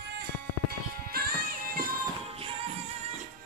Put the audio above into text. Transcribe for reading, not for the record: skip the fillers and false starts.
I don't care.